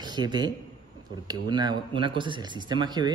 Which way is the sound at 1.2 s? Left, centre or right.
Centre.